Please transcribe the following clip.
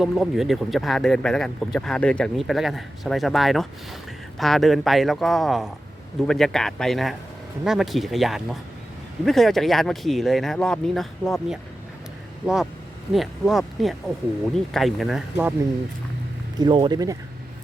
ร่มๆอยู่เดี๋ยวผมจะพาเดินไปแล้วกัน ผมจะพาเดินจากนี้ไปแล้วกัน สบายๆเนาะ พาเดินไปแล้วก็ ดูบรรยากาศไปนะฮะน่ามาขี่จักรยานเนาะ ยังไม่เคยเอาจักรยานมาขี่เลยนะรอบนี้เนาะรอบเนี้ย รอบเนี่ยรอบเนี่ยโอ้โหนี่ไกลเหมือนกันนะรอบหนึ่ง กิโลได้ไหมเนี่ย